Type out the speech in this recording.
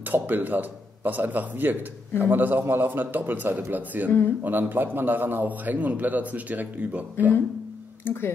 Topbild hat, was einfach wirkt, kann man das auch mal auf einer Doppelseite platzieren. Und dann bleibt man daran auch hängen und blättert es nicht direkt über. Klar. Okay.